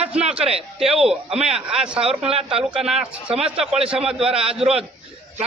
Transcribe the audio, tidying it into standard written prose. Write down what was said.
ન કરે તેવું અમે આ સાવરકુંડલા તાલુકાના સમસ્ત કોળી સમાજ દ્વારા આજરોજ.